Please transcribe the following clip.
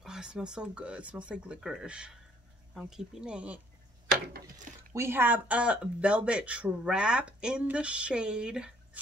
Oh, it smells so good. It smells like licorice. I'm keeping it. We have a Velvet Trap in the shade.